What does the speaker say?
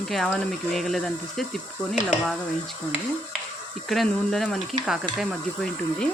ఇంకా ఏమైనా మీకు వేగలేదనిపిస్తే తిప్పుకొని ఇలా బాగా వేయించుకోండి. ఇక్కడే నూనెలోనే మనకి కాకరకాయ మగ్గిపోయి ఉంటుంది.